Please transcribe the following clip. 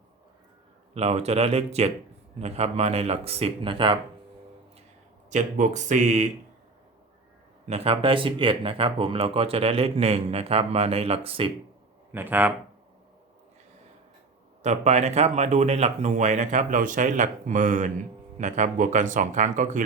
เราจะได้เลข7นะครับมาในหลัก 10นะครับ7บวก4นะครับได้ 11นะครับผมเราก็จะได้เลข1นะครับมาในหลัก 10นะครับ ต่อไปนะครับมาดูในหลักหน่วยนะครับ เราใช้หลักหมื่นนะครับบวกกัน 2 ครั้งก็คือ